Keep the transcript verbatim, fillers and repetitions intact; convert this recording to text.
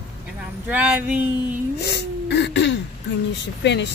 And I'm driving. And you should finish.